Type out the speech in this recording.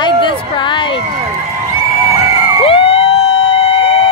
This pride.